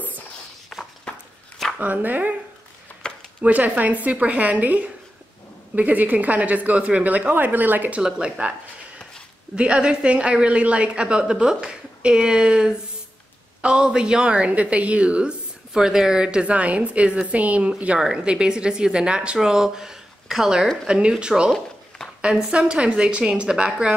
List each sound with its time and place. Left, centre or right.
0.7 s walk: centre
1.8 s a woman's voice: right
3.0 s a sound: centre
3.4 s a woman's voice: right
8.0 s a woman's voice: right
9.6 s a woman's voice: centre
21.5 s a sound: centre
22.2 s a woman's voice: centre